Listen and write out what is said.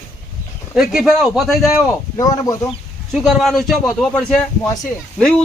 એક ફેરા ઊભો થઈ જાય એવો. લેવાને બોતો. શું કરવાનું છે? બધવો પડશે. મોસી. નહીં.